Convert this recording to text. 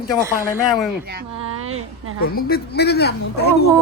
จะมาฟังอะไรแม่มึง ไม่นะคะ มึงไม่ได้สนับสนุนแต่ให้ดู โอ้โห